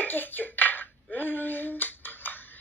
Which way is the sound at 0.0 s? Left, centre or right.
Left.